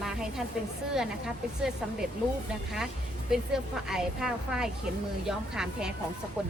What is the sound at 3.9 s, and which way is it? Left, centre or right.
A woman's voice, centre.